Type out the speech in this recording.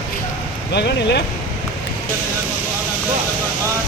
ભાઈ, ગણી લે.